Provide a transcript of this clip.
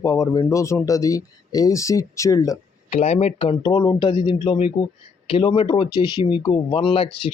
Power Windows ఉంటుంది, AC chilled, climate control ఉంటుంది దీంట్లో మీకు. కిలోమీటర్ వచ్చేసి మీకు 1 lakh.